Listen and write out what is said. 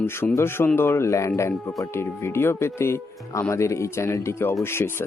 সুন্দর সুন্দর land and প্রপার্টির ভিডিও পেতে আমাদের এই চ্যানেলটিকে অবশ্যই।